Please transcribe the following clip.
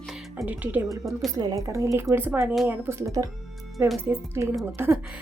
आणि tea table पण पुसलेलं आहे, कारण हे लिक्विडचं पाणी आहे आणि पुसलं तर व्यवस्थित क्लीन होतं.